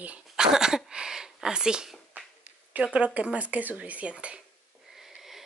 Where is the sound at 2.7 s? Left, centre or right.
Right.